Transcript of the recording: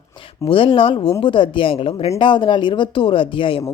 முதல் நாள் 9 அத்தியாயங்களும், ரெண்டாவது நாள் 21 அத்தியாயமும்,